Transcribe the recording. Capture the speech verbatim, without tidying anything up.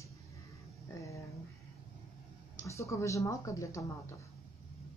Э, соковыжималка для томатов.